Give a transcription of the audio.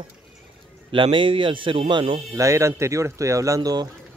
La media del ser humano, la era anterior, estoy hablando.